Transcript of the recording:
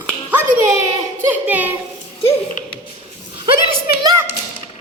Hadi be. Tüh be. Tüh. Hadi bismillah.